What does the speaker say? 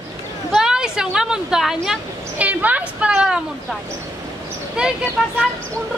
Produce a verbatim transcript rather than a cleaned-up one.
Baixa unha montaña e máis para lá da montaña. Ten que pasar un.